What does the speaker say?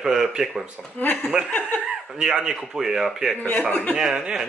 Piekłem sam. Nie, ja nie kupuję, ja piekę sam. Nie, nie.